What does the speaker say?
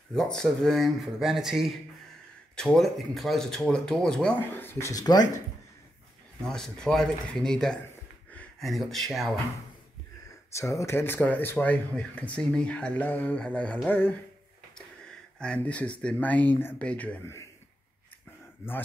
Lots of room for the vanity. Toilet, you can close the toilet door as well, which is great. Nice and private if you need that. And you've got the shower. So, okay, let's go out this way. You can see me. Hello, hello, hello. And this is the main bedroom. Nice.